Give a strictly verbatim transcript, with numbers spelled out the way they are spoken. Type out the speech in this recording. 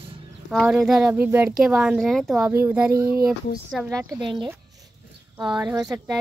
और उधर अभी बेड़के बांध रहे हैं, तो अभी उधर ही ये फूस सब रख देंगे और हो सकता है।